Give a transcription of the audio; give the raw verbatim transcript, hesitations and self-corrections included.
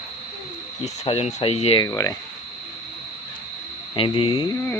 কি সাজন সাইজে একবারে। এই।